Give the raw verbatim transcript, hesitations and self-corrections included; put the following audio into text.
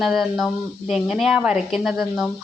ന്നതെന്നും ഇതെങ്ങനെയാണ് വരയ്ക്കുന്നതെന്നും.